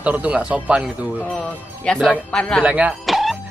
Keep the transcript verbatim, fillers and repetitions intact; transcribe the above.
Tuh nggak sopan gitu. Oh, ya Bilang, sopan lah. Bilangnya.